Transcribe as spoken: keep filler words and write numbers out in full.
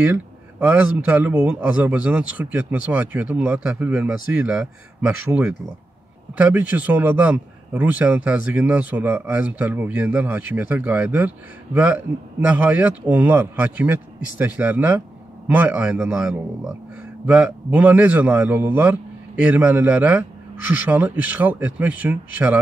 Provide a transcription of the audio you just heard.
Il Ayaz Mütəllibovun Azərbaycandan çıxıb getməsi və hakimiyyətin bunlara təhvil verməsi ilə məşğul idilər. Təbii ki, sonradan Rusiyanın təzyiqindən sonra Ayaz Mütəllibov yenidən hakimiyyətə qayıdır və nəhayət onlar hakimiyyət istəklərinə may ayında nail olurlar. Və buna necə nail olurlar? Ermənilərə Şuşanı işğal etmək üçün şərait.